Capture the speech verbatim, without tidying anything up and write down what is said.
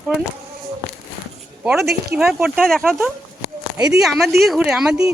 পড়ো না, পড়ো দেখি কীভাবে পড়তে হয়, দেখাও তো। এইদিকে আমার দিকে ঘুরে, আমার দিকে।